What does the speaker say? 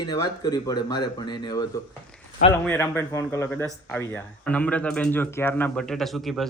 એને વાત કરવી પડે મારે પણ એને હવે તો. હાલો, હું એ રામભાઈને ફોન કર્યો, કદાચ આવી જાય. નમ્રતાબેન જો ક્યારના બટેટા સૂકી ભાજી.